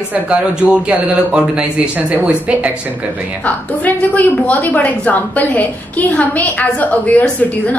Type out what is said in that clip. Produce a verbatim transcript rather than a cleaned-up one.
सरकार और जो उनके अलग अलग ऑर्गेनाइजेशंस है वो इस पे एक्शन कर रही हैं। हाँ, तो फ्रेंड्स देखो, ये बहुत ही बड़ा एग्जाम्पल है कि हमें as a aware citizen.